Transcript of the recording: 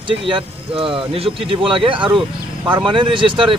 ইয়াত নিযুক্তি দিব লাগে আৰু পাৰ্মানেণ্ট ৰেজিষ্টাৰ।